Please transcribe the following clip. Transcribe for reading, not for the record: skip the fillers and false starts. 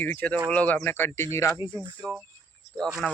છે તો વ્લોગ આપણે કન્ટિન્યુ રાખીશું મિત્રો. તો આપણા.